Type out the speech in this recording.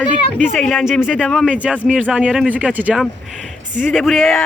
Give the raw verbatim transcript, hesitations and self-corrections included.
Geldik. Biz eğlencemize devam edeceğiz. Mirzaniyar'a müzik açacağım. Sizi de buraya.